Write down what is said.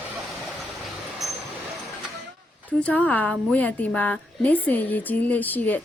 ထူးချောင်းဟာမိုးရာသီမှာနေ့စဉ်ရေကြီးလေ့ရှိတဲ့